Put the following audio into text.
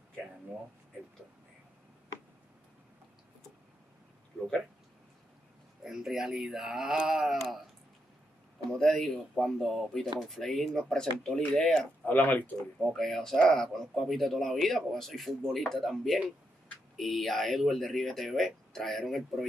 Ganó el torneo. ¿Lo crees? En realidad, como te digo, cuando Pito Conflay nos presentó la idea. Háblame la historia. Porque, o sea, conozco a Pito toda la vida, porque soy futbolista también. Y a Edu, el de Rive TV, trajeron el proyecto.